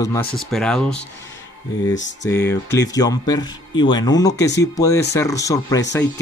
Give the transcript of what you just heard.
Más esperados, Cliffjumper. Y bueno, uno que sí puede ser sorpresa y que